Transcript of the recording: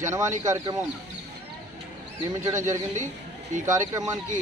జనవాణి కార్యక్రమం నియమించడం జరిగింది. ఈ కార్యక్రమానికి